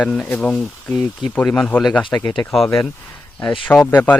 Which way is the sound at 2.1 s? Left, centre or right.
Left.